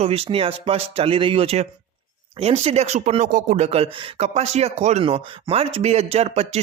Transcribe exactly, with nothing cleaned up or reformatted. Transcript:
વીસની આસપાસ ચાલી રહ્યો છે. એનસીડેક્સ ઉપરનો કોકુડકલ કપાસિયા ખોળનો માર્ચ બે હજાર પચીસ.